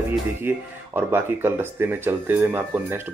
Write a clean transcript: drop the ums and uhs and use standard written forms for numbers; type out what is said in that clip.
ये देखिए, और बाकी कल रास्ते में चलते हुए मैं आपको नेक्स्ट।